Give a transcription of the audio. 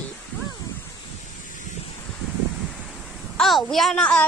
Oh, we are not.